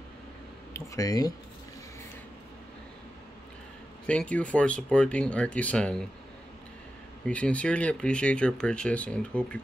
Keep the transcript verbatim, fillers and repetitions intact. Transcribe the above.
Okay. Thank you for supporting Artisan. We sincerely appreciate your purchase and hope you